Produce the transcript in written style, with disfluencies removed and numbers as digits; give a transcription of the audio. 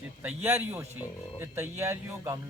જે તૈયારીઓ છે એ તૈયારીઓ ગામ.